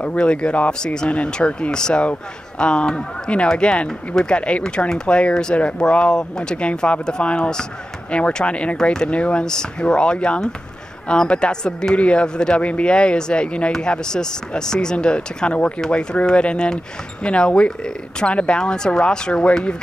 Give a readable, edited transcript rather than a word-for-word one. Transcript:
A really good off season in Turkey. So, again, we've got 8 returning players that we're all went to Game 5 of the finals, and we're trying to integrate the new ones who are all young. But that's the beauty of the WNBA is that, you have a season to kind of work your way through it. And then, we trying to balance a roster where you've